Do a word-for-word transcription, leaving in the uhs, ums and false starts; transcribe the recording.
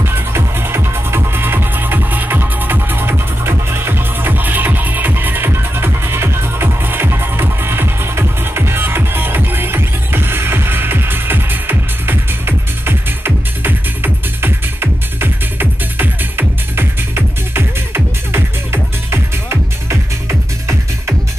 (no speech)